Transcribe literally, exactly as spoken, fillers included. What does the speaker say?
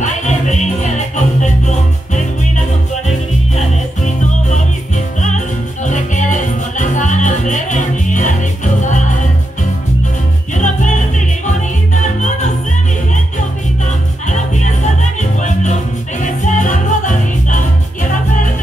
Baile, brinque de contento. Edwina con su alegría destino va a visitar. No te quedes con las ganas de venir a disfrutar. Tierra fértil y bonita, conoce mi gente bonita, a la fiesta de mi pueblo, péguese la rodadita. Tierra fértil.